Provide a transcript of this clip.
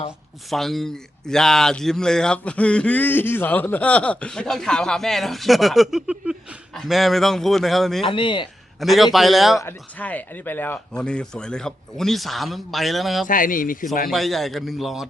ฟังยายิ้มเลยครับเฮ้ยสาวนะ ไม่ต้องถามหาแม่นะกี่บาท แม่ไม่ต้องพูดนะครับอันนี้ อันนี้ อันนี้ก็ไปแล้ว อันนี้ใช่ อันนี้ไปแล้ว วันนี้สวยเลยครับวันนี้สามใบแล้วนะครับ ใช่นี่ขึ้น สอง มา ใบใหญ่กับหนึ่งหลอด